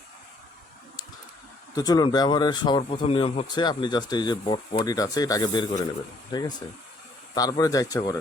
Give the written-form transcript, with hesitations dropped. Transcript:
তো চলুন, ব্যবহারের সবার প্রথম নিয়ম হচ্ছে আপনি জাস্ট এই যে বডিটা আছে এটাকে বের করে নেবেন, ঠিক আছে? তারপরে যা ইচ্ছা করেন।